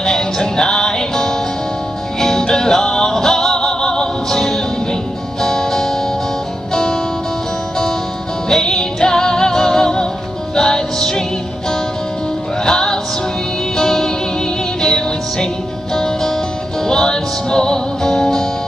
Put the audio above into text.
And tonight you belong to me. Way down by the stream, how sweet it would seem once more.